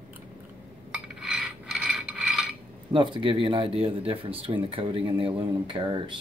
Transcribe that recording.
Enough to give you an idea of the difference between the coating and the aluminum carriers.